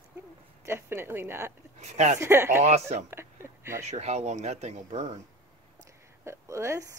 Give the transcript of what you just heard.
Definitely not. That's awesome. Not sure how long that thing will burn. This